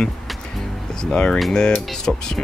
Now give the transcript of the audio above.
There's an O-ring there that stops.